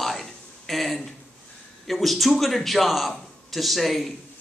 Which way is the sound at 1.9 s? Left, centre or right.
Centre.